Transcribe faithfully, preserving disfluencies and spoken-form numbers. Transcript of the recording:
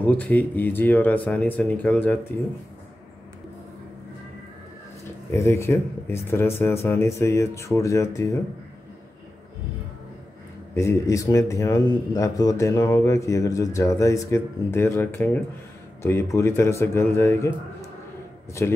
बहुत ही इजी और आसानी से निकल जाती है। ये देखिए, इस तरह से आसानी से ये छूट जाती है। इसमें ध्यान आपको देना होगा कि अगर जो ज़्यादा इसके देर रखेंगे तो ये पूरी तरह से गल जाएगी। चलिए।